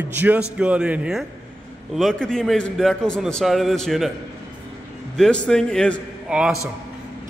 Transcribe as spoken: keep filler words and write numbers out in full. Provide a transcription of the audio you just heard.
Just got in here. Look at the amazing decals on the side of this unit. This thing is awesome.